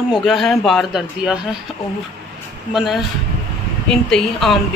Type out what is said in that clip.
हो गया है, बाहर धर दिया है। और मैंने इन तई आम भी।